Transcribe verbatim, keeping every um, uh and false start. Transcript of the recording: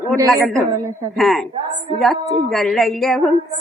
ওর লাগাতে হবে। হ্যাঁ, যাচ্ছি জল লাগলে এখন।